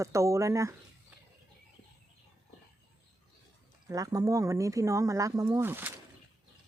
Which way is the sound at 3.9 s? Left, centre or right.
Centre.